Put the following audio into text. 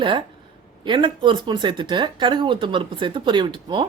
எண்ணெய் ஒரு ஸ்பூன் சேர்த்துட்டு கடுகு உளுத்தம் பருப்பு சேர்த்து பொரிய விட்டுப்போம்.